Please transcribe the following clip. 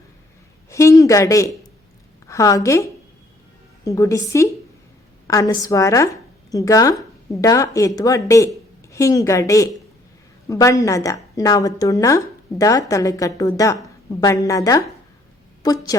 ಹಿಂಗಡೆ, ಹಾಗೆ ಗುಡಿಸಿ ಅನುಸ್ವಾರ ಗ ಡ ಅಥವಾ ಡೆ, ಹಿಂಗಡೆ. ಬಣ್ಣದ, ನಾವತ್ತುಣ್ಣ ದ ತಲೆಕಟ್ಟು ದ, ಬಣ್ಣದ. ಪುಚ್ಚ.